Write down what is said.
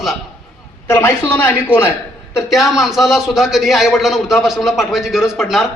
त्याला माहीत सुद्धा नाही आम्ही कोण आहे, तर त्या माणसाला सुद्धा कधी आई वडिलांना वृद्धाश्रमला पाठवायची गरज पडणार.